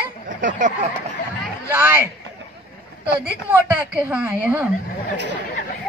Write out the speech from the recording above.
लाय. कधीच मोठा की हा आहे हा.